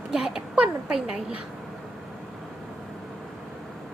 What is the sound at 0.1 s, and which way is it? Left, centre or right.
Speech, centre.